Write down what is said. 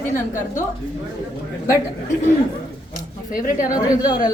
ನಾನು ಕರೆದು, but favourite ಯಾರಾದರೂ ಇದ್ರೆ ಅವರೆಲ್ಲ.